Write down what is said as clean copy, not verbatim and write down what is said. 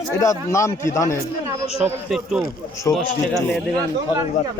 এটা নাম কি ধানের? শক্তি 2। 10 টাকা শক্তি 2। নিয়ে দেবেন খরচ বাদ।